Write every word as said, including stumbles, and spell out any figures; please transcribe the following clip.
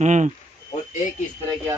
हम्म। और एक इस तरह की।